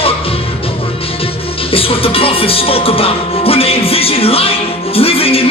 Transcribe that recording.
It's what the prophets spoke about when they envisioned light living in.